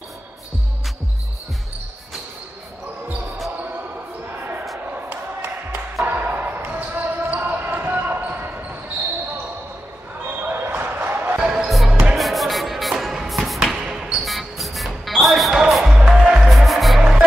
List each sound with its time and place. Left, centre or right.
5.1 s a sound: right
6.0 s basketball bounce: right
10.4 s basketball bounce: right
11.3 s music: centre
11.9 s music: centre
12.2 s music: centre
13.5 s basketball bounce: centre
14.2 s music: centre
16.4 s music: centre